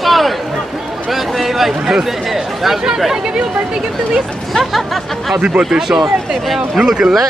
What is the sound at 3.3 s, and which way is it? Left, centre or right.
Speech, right.